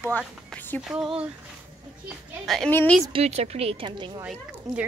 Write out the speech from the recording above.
Black pupil. I mean, these boots are pretty tempting. Like, they're